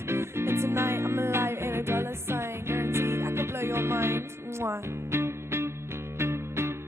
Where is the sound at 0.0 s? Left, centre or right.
Right.